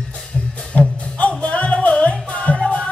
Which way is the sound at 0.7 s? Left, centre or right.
Left.